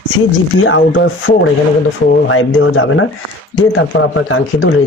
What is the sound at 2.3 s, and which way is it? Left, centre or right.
Speech, left.